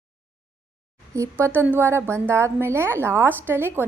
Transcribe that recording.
21 ವಾರ ಬಂದಾದಮೇಲೆ ಲಾಸ್ಟಲ್ಲಿ.